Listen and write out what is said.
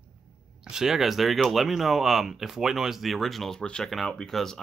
So yeah, guys, there you go. Let me know if Whitenoise, the original, is worth checking out, because